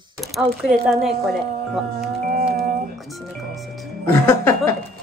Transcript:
あ、遅れたね、これ。わ、口の中見せて。